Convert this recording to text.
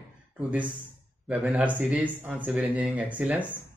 to this webinar series on civil engineering excellence.